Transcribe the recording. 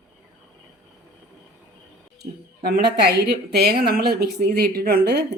നമ്മുടെ തൈര് തേങ്ങ നമ്മൾ മിക്സ് ചെയ്തിട്ടിട്ടുണ്ട്.